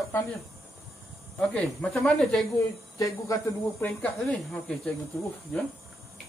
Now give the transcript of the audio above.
Dia. Okey, macam mana cikgu kata dua peringkat tadi? Okey, cikgu terus je.